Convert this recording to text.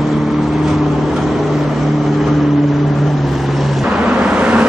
(no speech)